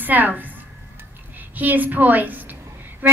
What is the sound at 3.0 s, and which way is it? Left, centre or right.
Music, right.